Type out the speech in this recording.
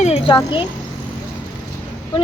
दिली चॉकी?